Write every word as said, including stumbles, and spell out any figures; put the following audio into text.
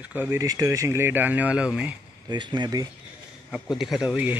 इसको अभी रिस्टोरेशन के लिए डालने वाला हूँ मैं। तो इसमें अभी आपको दिखाता हूँ, ये।